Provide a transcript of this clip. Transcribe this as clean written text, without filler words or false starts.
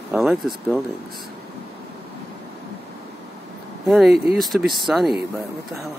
I like these buildings. And it used to be sunny, but what the hell